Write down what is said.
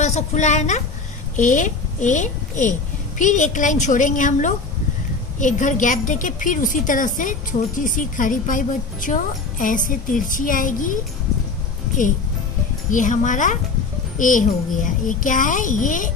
सा खुला है ना, ए ए ए। फिर एक लाइन छोड़ेंगे हम लोग, एक घर गैप देके फिर उसी तरह से छोटी सी खड़ी पाई बच्चों ऐसे तिरछी आएगी ए। ये हमारा ए हो गया। ये क्या है? ये।